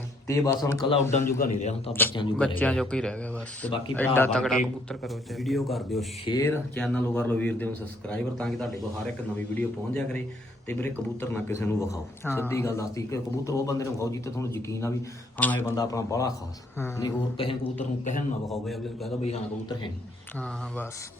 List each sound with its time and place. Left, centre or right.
0.3 s a man's voice: centre
18.4 s speech: centre
19.2 s a man's voice: centre